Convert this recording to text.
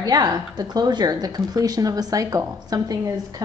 Yeah, the closure, the completion of a cycle. Something is